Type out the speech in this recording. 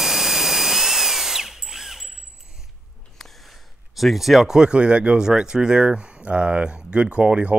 So you can see how quickly that goes right through there. Good quality.